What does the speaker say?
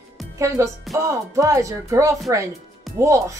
Kevin goes, oh, Buzz, your girlfriend, Wolf.